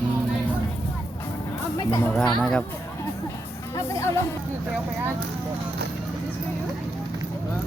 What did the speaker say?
มโนรานะครับ